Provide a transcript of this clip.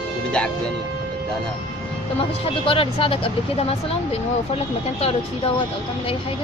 كل دي عجباني فبديها لها. طب ما فيش حد قرر يساعدك قبل كده مثلا بان هو يوفر لك مكان تعرض فيه دوت أو تعمل اي حاجة؟